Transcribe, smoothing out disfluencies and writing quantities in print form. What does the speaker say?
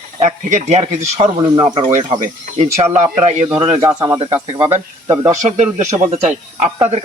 1 থেকে 1.5 কেজি সর্বনিম্ন আপনার ওয়েট হবে। ইনশাআল্লাহ আপনারা এ ধরনের গাছ আমাদের কাছ থেকে পাবেন। তবে দর্শকদের উদ্দেশ্যে বলতে চাই, আপনাদের।